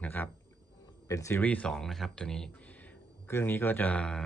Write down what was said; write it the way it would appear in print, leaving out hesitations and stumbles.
นะครับ เป็นซีรีส์2นะครับตัวนี้ เครื่องนี้ก็จะ